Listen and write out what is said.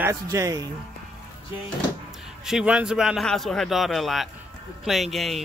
That's Jane. Jane. She runs around the house with her daughter a lot, playing games.